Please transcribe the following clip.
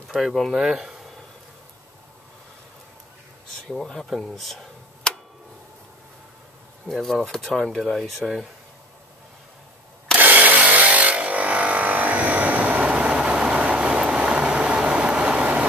Probe on there. See what happens. They run off a time delay, so.